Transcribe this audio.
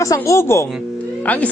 Ang ugong. Ang